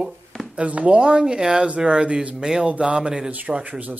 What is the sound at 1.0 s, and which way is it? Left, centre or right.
Speech, right.